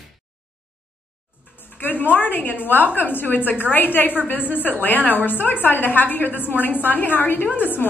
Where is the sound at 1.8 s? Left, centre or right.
Left.